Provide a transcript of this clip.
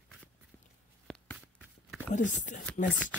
What is the message?